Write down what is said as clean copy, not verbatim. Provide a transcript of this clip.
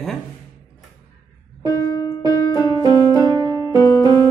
हैं।